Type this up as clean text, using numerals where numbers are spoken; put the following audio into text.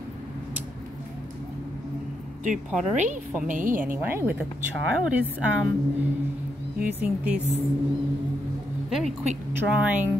Do pottery, for me anyway, with a child, is using this very quick drying.